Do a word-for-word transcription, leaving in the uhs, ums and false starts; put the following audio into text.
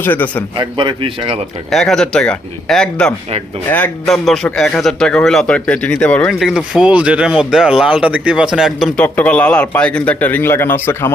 চাইতেছেন? একবারে ফিস এক হাজার টাকা। এক হাজার টাকা একদম। একদম। একদম দর্শক, এক হাজার টাকা হইলে আপনারা পেটি নিতে পারবেন। এটা কিন্তু ফুল জেটের মধ্যে, আর লালটা দেখতেই পাচ্ছেন একদম টকটকা লাল, আর পায়ে কিন্তু একটা রিং লাগানো হচ্ছে। খামার।